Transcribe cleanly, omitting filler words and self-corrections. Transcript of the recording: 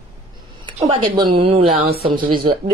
On pakèt bann moun nou la ansanm sou Facebook.